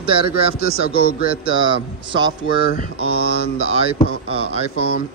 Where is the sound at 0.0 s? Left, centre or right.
Right.